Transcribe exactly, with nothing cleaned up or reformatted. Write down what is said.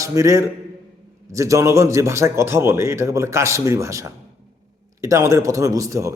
কাশ্মীরের যে জনগণ যে ভাষায় কথা বলে, এটাকে বলে কাশ্মীরি ভাষা। এটা আমাদের প্রথমে বুঝতে হবে।